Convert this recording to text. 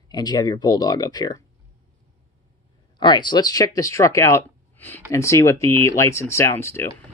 And you have your Bulldog up here. All right, so let's check this truck out and see what the lights and sounds do.